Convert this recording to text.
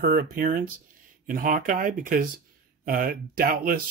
Her appearance in Hawkeye, because doubtless